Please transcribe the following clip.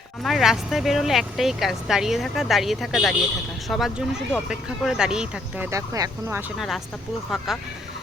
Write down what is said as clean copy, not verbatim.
আমার রাস্তায় বেরোলে একটাই কাজ, দাঁড়িয়ে থাকা, দাঁড়িয়ে থাকা, দাঁড়িয়ে থাকা। সবার জন্য শুধু অপেক্ষা করে দাঁড়িয়েই থাকতে হয়। দেখো এখনও আসে না, রাস্তা পুরো ফাঁকা।